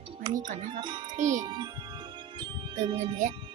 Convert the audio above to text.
มานี่ก่อนนะครับ ที่ เติมเงินเนี้ย